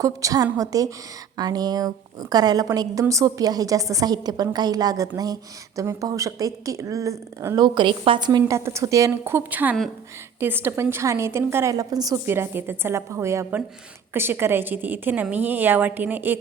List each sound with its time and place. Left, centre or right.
0.0 s a woman's voice: right
7.6 s a woman's voice: right
8.4 s a woman's voice: right
9.5 s a woman's voice: centre
11.7 s a woman's voice: right
12.2 s a woman's voice: right